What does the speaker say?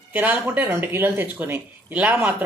తినాలనుకుంటే 2 కిలోలు తెచ్చుకొని ఇలా మాత్రం.